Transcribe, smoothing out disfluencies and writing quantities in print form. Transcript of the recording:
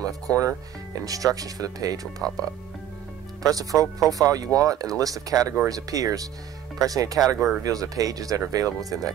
Left corner and instructions for the page will pop up. Press the profile you want and the list of categories appears. Pressing a category reveals the pages that are available within that